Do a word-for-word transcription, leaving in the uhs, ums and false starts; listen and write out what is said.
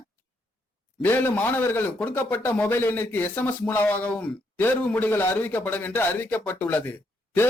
மேலும் மாணவர்கள் கொடுக்கப்பட்ட மொபைல் எண்ணிற்கு S M S மூலமாகவும் தேர்வு முடிவுகள் அறிவிக்கப்படும் என்று அறிவிக்கப்பட்டுள்ளது.